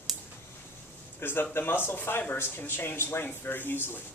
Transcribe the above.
Because the muscle fibers can change length very easily.